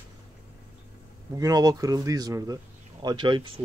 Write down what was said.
Bugün hava kırıldı İzmir'de. Acayip soğuk.